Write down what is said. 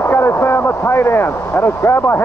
Got his man, the tight end, and is grabbed by